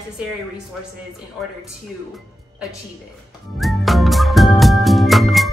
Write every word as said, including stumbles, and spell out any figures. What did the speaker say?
Necessary resources in order to achieve it.